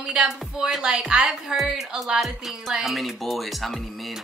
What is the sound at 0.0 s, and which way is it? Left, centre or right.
Speech, centre.